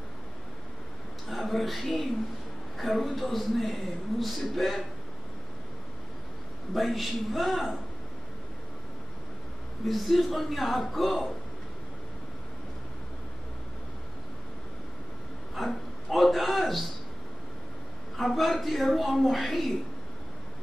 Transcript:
האברכים קראו את אוזניהם, והוא סיפר בישיבה בזיכרון יעקב, עוד אז עברתי אירוע מוחי.